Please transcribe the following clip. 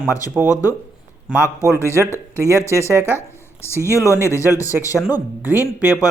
మర్చిపోవద్దు. Mock poll result clear చేశాక సియులోని result సెక్షన్ను green paper.